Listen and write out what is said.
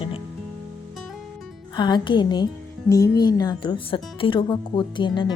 ಹಾಗೆಯೇ ನೀವೇನಾದರೂ ಸತ್ತಿರುವ ಕೋತಿಯನ್ನು.